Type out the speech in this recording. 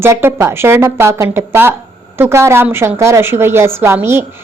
ಜಟ್ಟೆಪ್ಪ, Sharanappa Kanteppa, Tukaram Shankar, Shivaiah Swami,